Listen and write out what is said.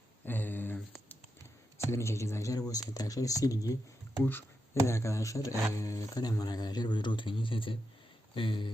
Setini çekeceğiz arkadaşlar. Bu set arkadaşlar silgi, uç ve de arkadaşlar kalem var arkadaşlar. Böyle Rotring'in seti.